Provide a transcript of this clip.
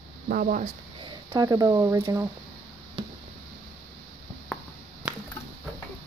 Baba's Taco Bell original.